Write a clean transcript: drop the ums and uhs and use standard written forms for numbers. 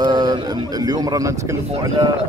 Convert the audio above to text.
اليوم رانا نتكلموا على.